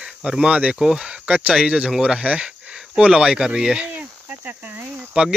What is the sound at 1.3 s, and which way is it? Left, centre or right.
Cricket, right.